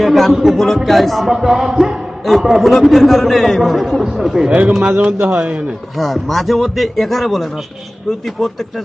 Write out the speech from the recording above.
গান উপলক্ষে আইছি, এই উপলক্ষের কারণে এইভাবে। এরকম মাঝে মধ্যে হয় এখানে? হ্যাঁ, মাঝে মধ্যে এখানে বলে না, প্রত্যেকটা।